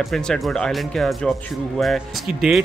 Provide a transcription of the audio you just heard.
Prince Edward island का जो अब शुरू हुआ है, इसकी डेट।